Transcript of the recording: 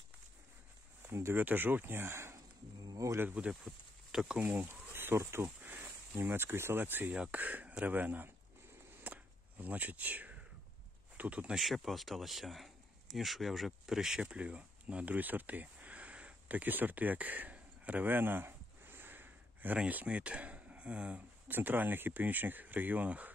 9 жовтня. Огляд буде по такому сорту німецької селекції, як Ревена. Значить, тут одна щепа осталася, іншу я вже перещеплюю на другі сорти. Такі сорти, як Ревена, Гренні Сміт, в центральних і північних регіонах.